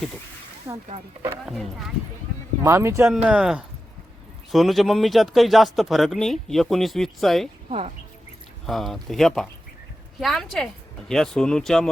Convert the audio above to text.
मामीच्या न सोनूच्या मम्मीच्यात काही जास्त फरक नाही, 19-20चा आहे. हा. हा, तर ह्या पहा. हे आमचे. ह्या सोनूच्या.